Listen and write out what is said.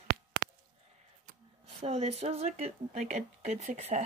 So this was a good success.